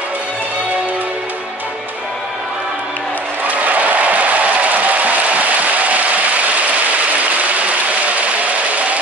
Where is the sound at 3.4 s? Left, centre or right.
Right.